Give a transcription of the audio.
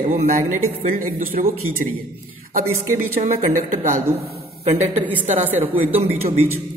वो magnetic field एक दूसरे को खींच रही है। अब इसके बीच में मैं कंडक्टर डाल दूं, कंडक्टर इस तरह से रखूं एकदम बीचों बीच।